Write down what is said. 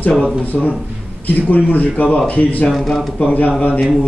잡아두고서는 기득권이 무너질까봐 계비장관, 국방장관, 내무부.